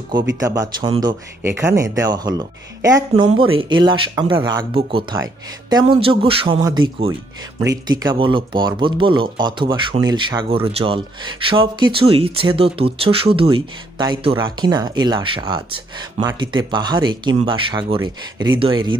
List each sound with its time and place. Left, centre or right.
0.4 s speech: centre